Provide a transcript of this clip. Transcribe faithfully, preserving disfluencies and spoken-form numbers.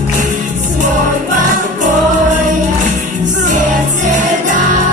Свой покой в сердце.